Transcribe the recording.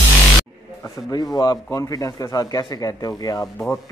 असद भाई, वो आप कॉन्फिडेंस के साथ कैसे कहते हो कि आप बहुत